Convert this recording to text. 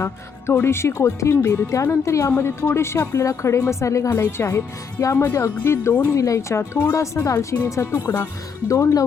थोडीशी कोथिंबीर. त्यानंतर यामध्ये थोडेसे आपल्याला खडे मसाले घालायचे आहेत. यामध्ये अगदी 2 विलायच्या, थोडासा दालचिनीचा तुकडा, 2 लवंग.